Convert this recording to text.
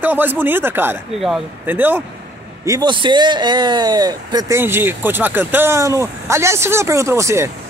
Tem uma voz bonita, cara. Obrigado. Entendeu? E você pretende continuar cantando? Aliás, deixa eu fazer uma pergunta pra você.